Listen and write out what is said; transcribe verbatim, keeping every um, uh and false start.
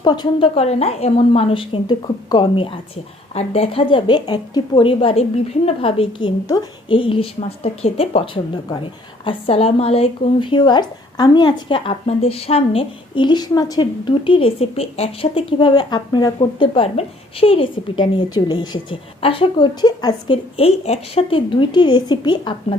পছন্দ করে না এমন মানুষ কিন্তু খুব কমই আছে। আর দেখা যাবে একটি পরিবারে বিভিন্নভাবে কিন্তু এই ইলিশ মাছটা খেতে পছন্দ করে। আসসালামু আলাইকুম ভিউয়ার্স, আমি আজকে আপনাদের সামনে ইলিশ মাছের দুটি রেসিপি একসাথে কিভাবে আপনারা করতে পারবেন সেই রেসিপিটা নিয়ে চলে এসেছি। আশা করছি আজকের এই একসাথে দুইটি রেসিপি আপনাদের।